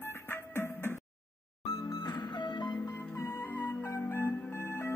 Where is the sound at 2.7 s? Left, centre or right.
Left.